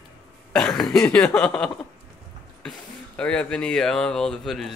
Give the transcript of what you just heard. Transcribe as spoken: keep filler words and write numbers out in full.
No. Hurry up and eat. I don't have all the footage.